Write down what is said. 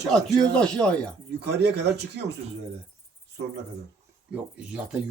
Atıyoruz aşağıya. Yukarıya kadar çıkıyor musunuz öyle? Sonuna kadar. Yok zaten.